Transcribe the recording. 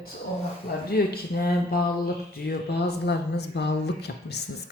Oğlaklar diyor ki ne? Bağlılık diyor. Bazılarınız bağlılık yapmışsınız.